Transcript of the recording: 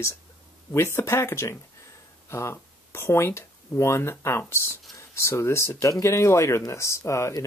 With the packaging, 0.1 ounce. So this, it doesn't get any lighter than this.